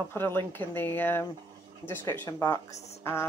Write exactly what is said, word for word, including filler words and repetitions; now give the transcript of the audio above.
I'll put a link in the um, description box. And